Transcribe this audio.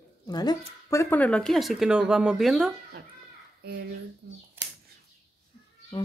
¿Vale? Puedes ponerlo aquí, así que lo vamos viendo. El último.